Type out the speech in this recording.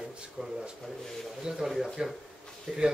Con las reglas de validación que he creado.